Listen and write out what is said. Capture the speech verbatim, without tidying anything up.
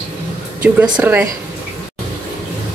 juga serai.